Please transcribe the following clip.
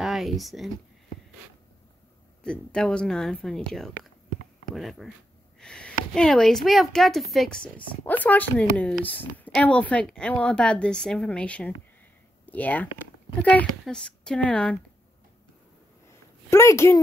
Dies, and that was not a funny joke. Whatever. Anyways, we have got to fix this. Let's watch the news, and we'll about this information. Yeah. Okay, let's turn it on. Breaking